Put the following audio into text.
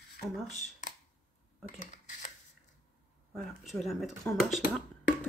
En marche. Ok. Voilà, je vais la mettre en marche là.